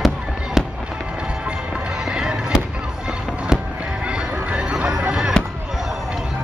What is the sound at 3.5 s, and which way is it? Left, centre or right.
Music, centre.